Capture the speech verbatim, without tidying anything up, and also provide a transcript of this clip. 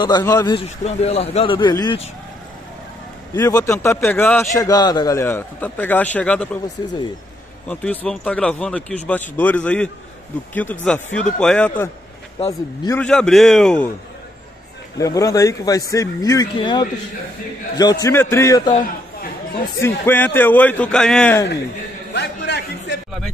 Das nove, registrando aí a largada do Elite. E eu vou tentar pegar a chegada, galera. Tentar pegar a chegada para vocês aí. Enquanto isso, vamos estar gravando aqui os bastidores aí do quinto desafio do poeta Casimiro de Abreu. Lembrando aí que vai ser mil e quinhentos de altimetria, tá? São cinquenta e oito quilômetros. Vai por aqui que você...